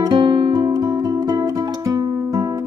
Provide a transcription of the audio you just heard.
(no speech)